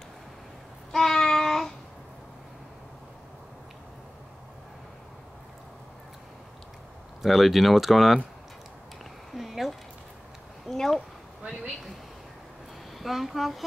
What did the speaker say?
Ellie, do you know what's going on? Nope. Nope. What are you eating?